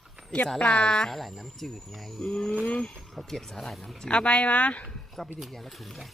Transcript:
เก็บปลา สาหร่ายน้ำจืดไง อืม เขาเก็บสาหร่ายน้ำจืด เอาไปมา ก็ไปดิอย่างละถุงไป